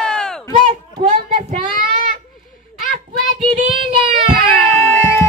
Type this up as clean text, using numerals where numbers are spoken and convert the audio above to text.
Vai começar a quadrilha!